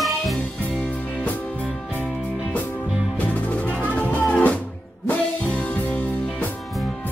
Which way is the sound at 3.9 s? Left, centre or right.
Centre.